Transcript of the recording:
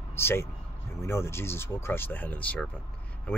Satan. And we know that Jesus will crush the head of the serpent. And we